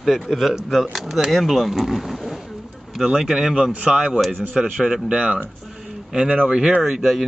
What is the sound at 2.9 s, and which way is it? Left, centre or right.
Speech, centre.